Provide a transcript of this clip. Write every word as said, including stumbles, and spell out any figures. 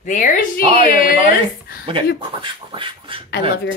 There she Hi, is. Everybody. Look at I love your